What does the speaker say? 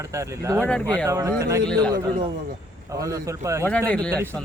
ಮಾಡ್ತಾ ಇರ್ಲಿಲ್ಲ. ಇದು ಓಡಾಡಿಗೆ ವಾತಾವರಣ ಚೆನ್ನಾಗಿರ್ಲಿಲ್ಲ. ಬಿಡು ಅವಾಗ. ಅವಾಗ ಸ್ವಲ್ಪ ಓಡಾಡಿ ಇರಲಿಲ್ಲ ಅಷ್ಟೊಂದು.